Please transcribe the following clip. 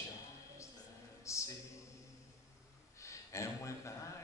Eyes that see. And when I